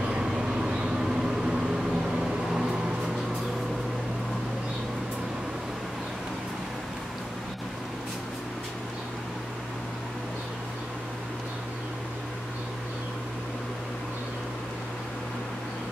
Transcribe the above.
(no speech)